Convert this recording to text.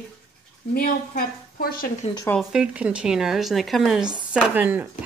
Meal prep portion control food containers, and they come in a 7